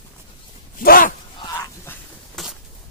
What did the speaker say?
Bah!